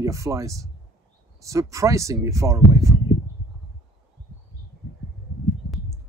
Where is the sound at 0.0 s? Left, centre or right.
Centre.